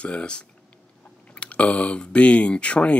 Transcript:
Of being trained.